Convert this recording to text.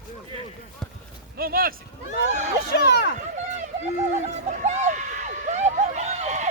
Ну, Максик! Ну що?